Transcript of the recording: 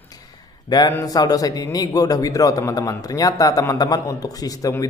Dan saldo saat ini gue udah withdraw teman-teman. Ternyata teman-teman untuk sistem